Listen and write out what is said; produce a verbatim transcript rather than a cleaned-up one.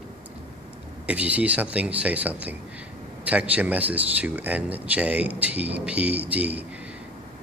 If you see something, say something. Text your message to N J T P D.